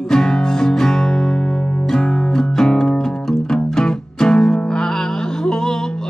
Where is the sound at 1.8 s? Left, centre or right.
Centre.